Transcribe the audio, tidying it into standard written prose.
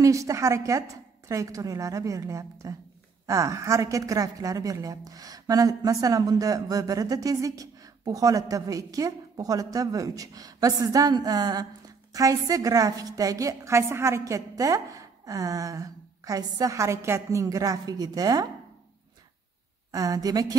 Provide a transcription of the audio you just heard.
Nechta harakat trayektoriyalari berilyapti. Harakat grafiklari berilyapti. Mana masalan bunda V1 da tezlik, bu holatda V2, bu holatda V3. Va sizdan qaysi grafikdagi, qaysi harakatda, qaysi harakatning grafigida demak.